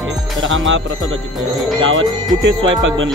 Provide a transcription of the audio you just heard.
तर हा महाप्रसादाची तयारी. गावात कुठेच स्वयंपाक बनला.